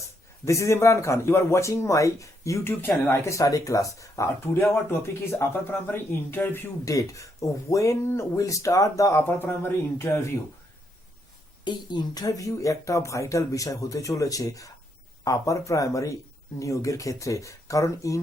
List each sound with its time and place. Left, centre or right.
0.4 s speech: left
2.8 s speech: left
3.2 s speech: left
4.5 s speech: left
6.8 s speech: left
9.2 s speech: left
11.6 s speech: left